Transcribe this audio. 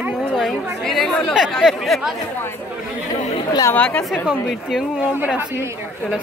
Desnudo ahí. La vaca se convirtió en un hombre así.